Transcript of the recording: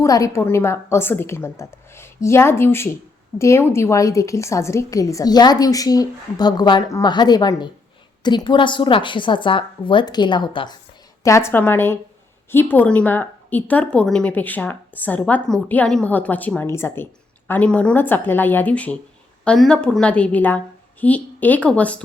त्रिपुरारी पौर्णिमा असं देखील म्हणतात. या दिवशी देव दिवाळी देखील साजरी केली जाते. या दिवशी भगवान महादेवांनी त्रिपुरासूर राक्षसाचा वध केला होता. त्याचप्रमाणे ही पौर्णिमा इतर पौर्णिमेपेक्षा सर्वात मोठी आणि महत्त्वाची मानली जाते आणि म्हणूनच आपल्याला या दिवशी अन्नपूर्णा देवीला ही एक वस्तू.